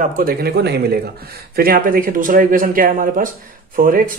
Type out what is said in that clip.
आपको देखने को नहीं मिलेगा। फिर यहाँ पे देखिए दूसरा इक्वेशन क्या है हमारे पास, 4x।